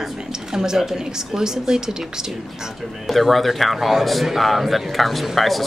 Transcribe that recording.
And was open exclusively to Duke students. There were other town halls that Congressman Price has